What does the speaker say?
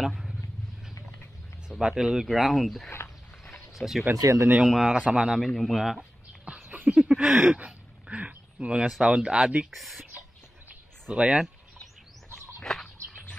Ano? Sa battleground. So as you can see, andun na yung mga kasama namin, yung mga sound addicts. So ayan.